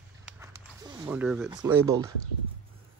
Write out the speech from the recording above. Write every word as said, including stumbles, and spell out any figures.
I wonder if it's labeled.